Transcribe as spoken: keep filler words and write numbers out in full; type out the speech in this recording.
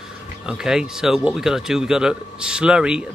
Okay, so what we gotta do, we gotta slurry.